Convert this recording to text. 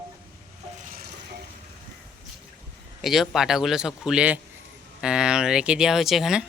এই যে পাটাগুলো সব খুলে রেখে দেওয়া হয়েছে এখানে।